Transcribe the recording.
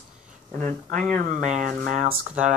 And an Iron Man mask that